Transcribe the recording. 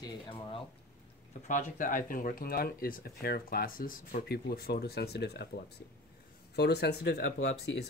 AMRL. The project that I've been working on is a pair of glasses for people with photosensitive epilepsy. Photosensitive epilepsy is